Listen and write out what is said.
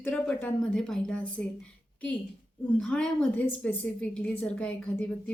चित्रपटांमध्ये पाहिलं असेल की उन्हाळ्यामध्ये स्पेसिफिकली जर का एखादी व्यक्ती.